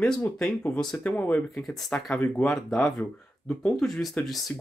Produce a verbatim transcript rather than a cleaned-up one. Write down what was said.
Mesmo tempo, você ter uma webcam que é destacável e guardável, do ponto de vista de segurança,